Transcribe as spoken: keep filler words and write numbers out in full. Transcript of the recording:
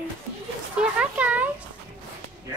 Say hi, guys.